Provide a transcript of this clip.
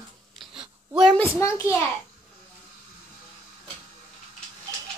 Where Miss Monkey at?